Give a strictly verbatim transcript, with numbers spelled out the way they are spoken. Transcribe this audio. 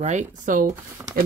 Right? So it